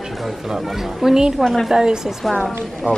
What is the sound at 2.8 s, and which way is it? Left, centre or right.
Speech, right.